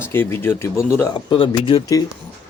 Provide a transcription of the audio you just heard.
আজকে এই ভিডিওটি। বন্ধুরা, আপনারা ভিডিওটি